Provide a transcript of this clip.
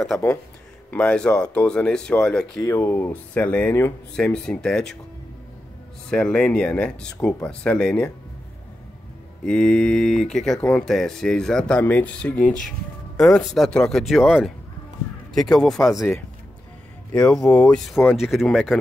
Tá bom? Mas ó, tô usando esse óleo aqui, o Selênio semissintético. Selenia, né? Desculpa, Selenia. E o que que acontece? É exatamente o seguinte: antes da troca de óleo, o que que eu vou fazer? Eu vou, isso foi uma dica de um mecânico.